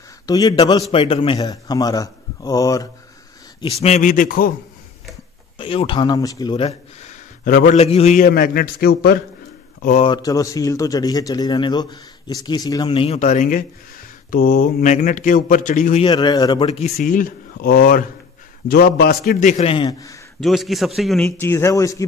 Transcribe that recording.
तो ये double spider में है हमारा। और इसमें भी देखो, ये उठाना मुश्किल हो रहा है, रबड़ लगी हुई है मैग्नेट्स के ऊपर। और चलो सील तो चढ़ी है, चली रहने दो, इसकी सील हम नहीं उतारेंगे। तो मैग्नेट के ऊपर चढ़ी हुई है रबड़ की सील। और जो आप बास्केट देख रहे हैं, जो इसकी सबसे यूनिक चीज़ है वो इसकी।